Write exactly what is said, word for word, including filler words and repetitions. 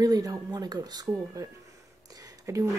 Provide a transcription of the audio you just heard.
Really don't want to go to school, but I do want.